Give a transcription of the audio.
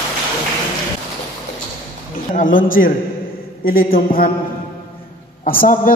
Alunjir ilitum aphan asap.